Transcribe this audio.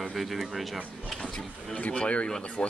They did a great job. If you play, are you on the fourth